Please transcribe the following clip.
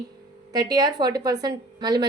30 are 40% మళ్ళీ.